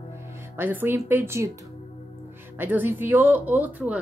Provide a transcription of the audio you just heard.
Mas eu fui impedido. Mas Deus enviou outro